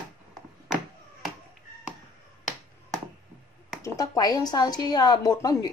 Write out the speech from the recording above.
Chúng ta quấy làm sao chứ bột nó nhuyễn.